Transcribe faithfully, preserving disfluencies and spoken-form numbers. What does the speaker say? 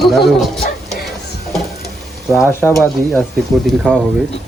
দারুণ। তো আশাবাদী আজকে কঠিন খাওয়া হবে।